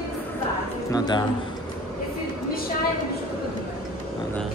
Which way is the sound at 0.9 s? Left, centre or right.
Centre.